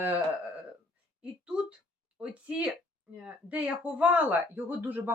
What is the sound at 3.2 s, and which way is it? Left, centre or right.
Speech, centre.